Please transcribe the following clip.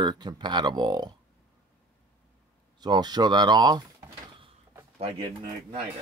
Compatible. So I'll show that off by getting an igniter.